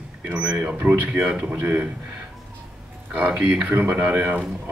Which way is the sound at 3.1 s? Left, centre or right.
Centre.